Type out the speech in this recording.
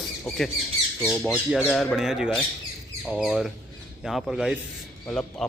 Okay, तो बहुत ही ज़्यादा यार बढ़िया जगह है। और यहाँ पर गाइस मतलब आप।